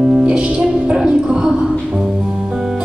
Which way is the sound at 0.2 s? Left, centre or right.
Right.